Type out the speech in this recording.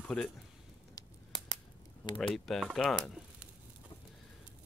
Put it right back on.